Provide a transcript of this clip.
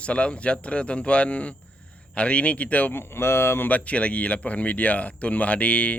Salam sejahtera tuan-tuan. Hari ini kita membaca lagi laporan media Tun Mahathir.